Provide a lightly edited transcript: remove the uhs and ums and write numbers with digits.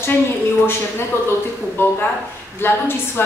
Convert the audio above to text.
Miłosiernego dotyku Boga dla ludzi słabych.